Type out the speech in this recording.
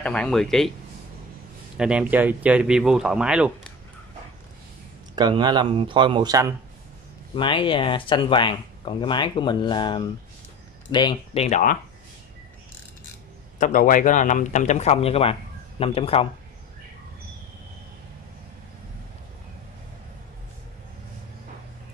Tầm khoảng 10 kg. Nên em chơi chơi Vivo thoải mái luôn. Cần làm phôi màu xanh, máy xanh vàng, còn cái máy của mình là đen đen đỏ. Tốc độ quay của nó là 5.0 nha các bạn, 5.0.